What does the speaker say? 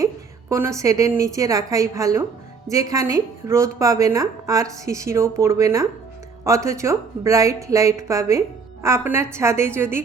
কোনো শেডের নিচে রাখাই ভালো, যেখানে রোদ পাবে না আর শিশিরও পড়বে না, অথচ ব্রাইট লাইট পাবে। আপনার ছাদে যদি